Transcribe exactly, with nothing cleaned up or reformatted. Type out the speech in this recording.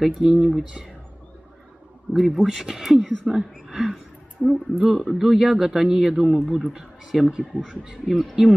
Какие-нибудь грибочки, я не знаю. Ну, до, до ягод они, я думаю, будут семки кушать. Им, им.